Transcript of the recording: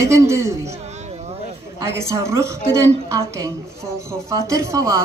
An t-saoghail, agus tha riochdairean againn bho cho fada air falbh.